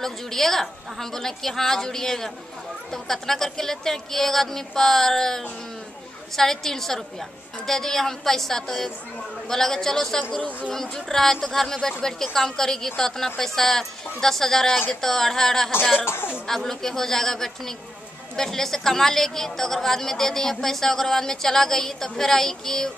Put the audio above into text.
लोग जुड़िएगा? तो हम बोले कि हाँ जुड़िएगा। तो कितना करके लेते हैं कि एक आदमी पर 350 रुपया दे दिए हम पैसा। तो बोला कि चलो सब ग्रुप जुट रहा है तो घर में बैठ बैठ के काम करेगी तो उतना पैसा 10,000 आएगी तो 2,500 आप लोग के हो जाएगा, बैठले से कमा लेगी। तो अगर बाद में दे दिए पैसा, अगर बाद में चला गई तो फिर आई कि।